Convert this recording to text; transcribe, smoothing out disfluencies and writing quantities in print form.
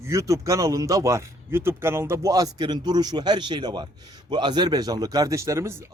YouTube kanalında var. YouTube kanalında bu askerin duruşu her şeyle var. Bu Azerbaycanlı kardeşlerimiz.